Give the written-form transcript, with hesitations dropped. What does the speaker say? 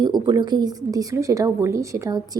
উপলক্ষে দিয়েছিল সেটাও বলি। সেটা হচ্ছে।